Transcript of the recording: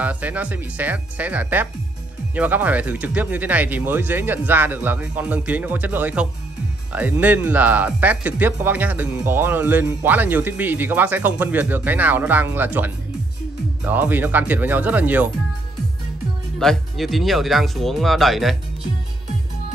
Nó sẽ bị xé giải tép. Nhưng mà các bạn phải thử trực tiếp như thế này thì mới dễ nhận ra được là cái con nâng tiếng nó có chất lượng hay không. Đấy, nên là test trực tiếp các bác nhé, đừng có lên quá là nhiều thiết bị thì các bác sẽ không phân biệt được cái nào nó đang là chuẩn. Đó, vì nó can thiệp vào nhau rất là nhiều. Đây, như tín hiệu thì đang xuống đẩy này.